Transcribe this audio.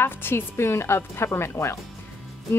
Half teaspoon of peppermint oil.